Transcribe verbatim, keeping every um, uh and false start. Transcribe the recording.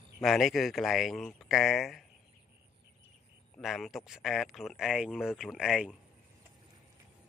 បាទនេះគឺកន្លែងផ្កាដាំទុកស្អាតខ្លួនឯងមើលខ្លួនឯង។